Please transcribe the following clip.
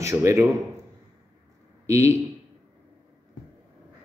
Anchovero y.